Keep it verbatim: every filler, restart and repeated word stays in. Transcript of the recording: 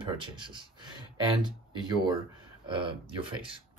Purchases and your, uh, your face.